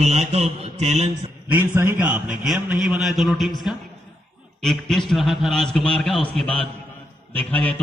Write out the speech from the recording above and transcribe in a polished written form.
तो चैलेंज, लेकिन सही कहा आपने, गेम नहीं बना है दोनों टीम्स का। एक टेस्ट रहा था राजकुमार का, उसके बाद देखा जाए तो।